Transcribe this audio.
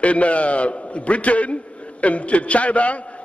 In Britain, in China.